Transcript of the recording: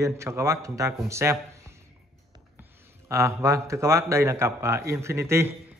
Cho các bác chúng ta cùng xem. Vâng, thưa các bác, đây là cặp Infinity.